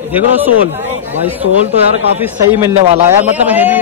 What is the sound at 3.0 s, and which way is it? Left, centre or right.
Speech, centre.